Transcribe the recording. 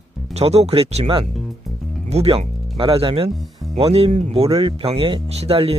저도 그랬지만 무병, 말하자면 원인 모를 병에 시달리는